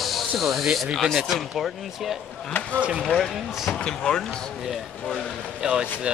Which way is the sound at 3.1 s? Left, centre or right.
Centre.